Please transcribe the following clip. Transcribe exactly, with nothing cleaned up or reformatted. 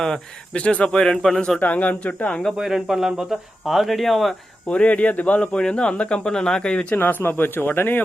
பிஸ்னஸில் போய் ரன் பண்ணுன்னு சொல்லிட்டு அங்கே அனுப்பிச்சு விட்டு அங்கே போய் ரன் பண்ணலான்னு பார்த்தா ஆல்ரெடி அவன் ஒரே அடியாக திபாலில் போயிட்டு வந்து அந்த கம்பெனியில் நான் கை வச்சு நாசமாக போச்சு. உடனே.